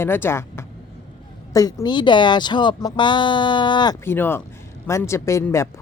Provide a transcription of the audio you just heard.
เนาะจ้ะ ตึกนี้แดชอบมากๆ พี่น้อง มันจะเป็นแบบ